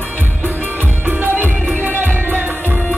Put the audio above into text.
No dices que una vendrás.